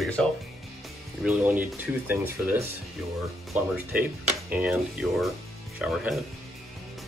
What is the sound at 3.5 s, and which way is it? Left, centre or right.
Speech, centre.